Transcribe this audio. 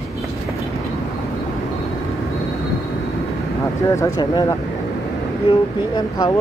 啊，现在在前面了，UBM Tower。